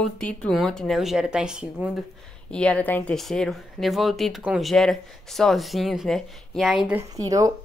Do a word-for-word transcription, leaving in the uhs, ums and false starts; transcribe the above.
O título ontem, né? O Gera tá em segundo e ela tá em terceiro. Levou o título com o Gera sozinhos, né? E ainda tirou.